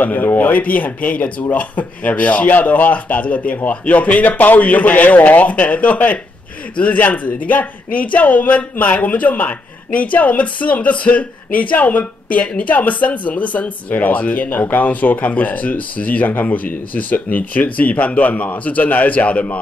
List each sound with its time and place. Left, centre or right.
0.0 s speech: left